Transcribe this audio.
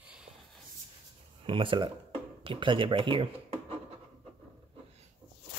You plug it right here.